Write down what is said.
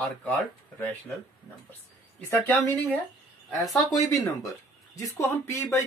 Are called rational numbers. इसका क्या meaning है? ऐसा कोई भी नंबर जिसको हम p by